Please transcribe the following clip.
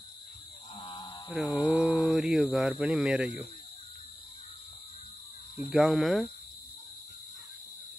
र हो यो घर पनि मेरै हो। गाउँमा।